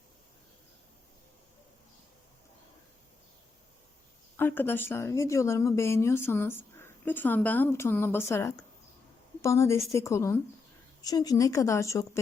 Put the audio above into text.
Arkadaşlar, videolarımı beğeniyorsanız lütfen beğen butonuna basarak bana destek olun. Çünkü ne kadar çok